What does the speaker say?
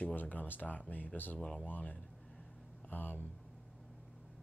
She wasn't going to stop me. This is what I wanted.